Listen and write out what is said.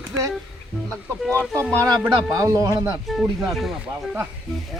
છે. લગ તો પોર તો મારા બધા ભાવ લોહણના તોડી નાખેલા ભાવ હતા.